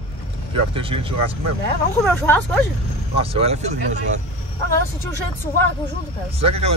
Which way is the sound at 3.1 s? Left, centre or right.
Centre.